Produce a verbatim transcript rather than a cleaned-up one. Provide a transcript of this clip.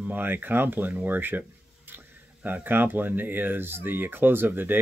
My Compline worship. Uh, Compline is the close of the day.